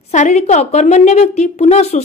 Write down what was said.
ଶାରୀରିକ ଅକର୍ମଣ୍ୟ ବ୍ୟକ୍ତି ପୁନଃ ସୁସ୍ଥ।